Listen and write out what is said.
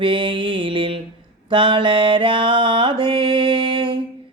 വെയിലിൽ തളരാതെ.